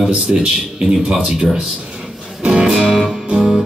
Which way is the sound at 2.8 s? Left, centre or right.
Centre.